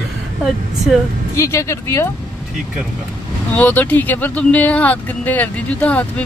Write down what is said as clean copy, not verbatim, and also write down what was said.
अच्छा, ये क्या कर दिया? ठीक करूंगा। वो तो ठीक है, पर तुमने हाथ गंदे कर दिए, जूता हाथ में।